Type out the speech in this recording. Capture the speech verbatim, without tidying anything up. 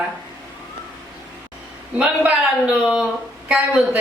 मग बाळांनो, काय म्हणतोय?